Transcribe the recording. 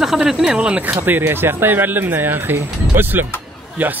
اخذ الاثنين، والله انك خطير يا شيخ. طيب علمنا يا أخي. أسلم. يا.